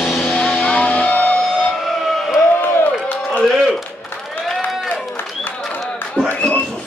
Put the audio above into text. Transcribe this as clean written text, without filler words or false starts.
Valeu!